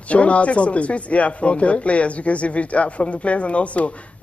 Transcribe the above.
You want to add something? Some tweets, yeah, from the players, because if it, from the players and also